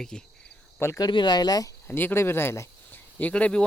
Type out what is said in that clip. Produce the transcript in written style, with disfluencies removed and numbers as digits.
पलकड बी राहिला आहे आणि इकडे बी राहिला आहे, इकडे बी.